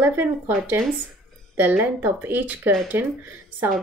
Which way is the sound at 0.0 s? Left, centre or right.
Right.